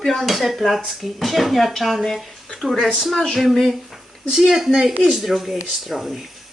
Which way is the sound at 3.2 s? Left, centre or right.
Centre.